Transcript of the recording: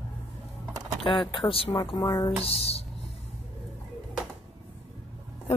Got Curse of Michael Myers.